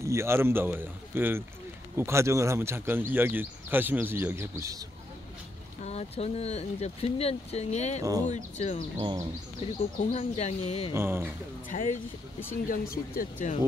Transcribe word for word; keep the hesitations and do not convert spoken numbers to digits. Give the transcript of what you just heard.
이 아름다워요. 그, 그 과정을 한번 잠깐 이야기 가시면서 이야기해 보시죠. 아, 저는 이제 불면증에 어. 우울증, 어, 그리고 공황장애, 어. 자율신경 실조증.